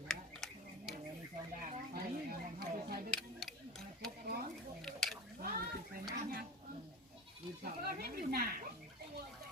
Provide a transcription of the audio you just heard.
อยู่หน้า